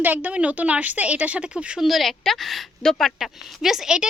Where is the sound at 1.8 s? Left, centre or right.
Centre.